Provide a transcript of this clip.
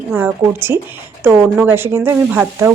করছি। তো অন্য গ্যাসে কিন্তু আমি ভাতটাও।